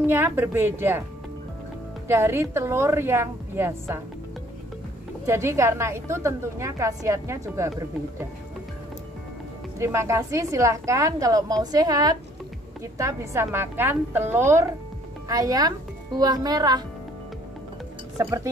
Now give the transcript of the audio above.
Berbeda dari telur yang biasa. Jadi karena itu tentunya khasiatnya juga berbeda. Terima kasih, silahkan kalau mau sehat kita bisa makan telur ayam buah merah. Seperti